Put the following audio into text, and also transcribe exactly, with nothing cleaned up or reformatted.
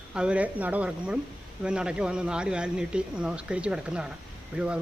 അതുപോലെ നട തുറക്കുമ്പോഴും ഇവൻ നടയ്ക്ക് വന്ന് നാല് കാലം നീട്ടി നമസ്കരിച്ച് കിടക്കുന്നതാണ്. ഒരു.